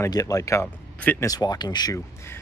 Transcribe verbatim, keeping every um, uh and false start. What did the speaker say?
To get like a fitness walking shoe.